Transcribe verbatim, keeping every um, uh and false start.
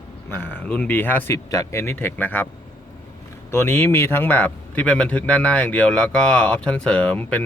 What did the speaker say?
อ่ารุ่น บี ห้าสิบ จาก Anytech นะครับ ตัวนี้มีทั้งแบบที่เป็นบันทึกด้านหน้าอย่างเดียว แล้วก็ออปชันเสริมเป็น